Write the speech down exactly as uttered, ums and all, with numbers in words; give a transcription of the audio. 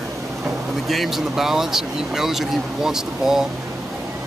When the game's in the balance and he knows that he wants the ball.